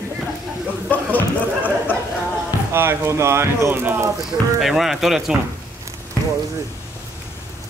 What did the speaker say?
All right, hold on, I ain't doing it no more. Hey, Ryan, throw that to him. Come on, let's see.